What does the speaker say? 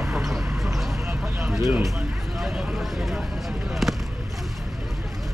Değil mi?